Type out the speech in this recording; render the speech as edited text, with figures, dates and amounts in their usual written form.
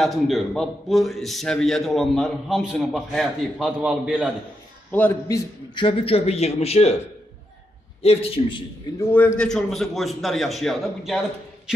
Həyatım deyil. Bax bu səviyyədə olanların hamısının bax həyatı, podvalı belədir. Bunlar biz köpü-köpü yığmışıq, ev tikmişik. İndi o evdə heç olmasa qoysunlar yaşayaq da. Bu gəlib.